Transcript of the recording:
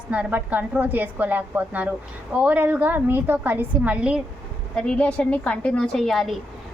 But control చేసుకోలేకపోతున్నారు. ఓవరాల్గా మీతో కలిసి మళ్ళీ రిలేషన్ని కంటిన్యూ చేయాలి.